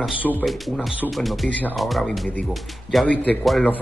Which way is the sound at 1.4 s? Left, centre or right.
Left.